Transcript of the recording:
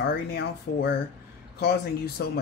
Sorry now for causing you so much.